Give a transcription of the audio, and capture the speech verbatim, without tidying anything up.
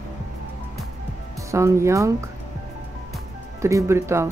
Саньянг, три британских.